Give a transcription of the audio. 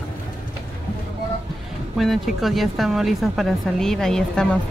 Bueno chicos, ya estamos listos para salir. Ahí estamos.